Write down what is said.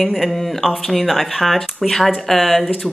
And afternoon that I've had. We had a little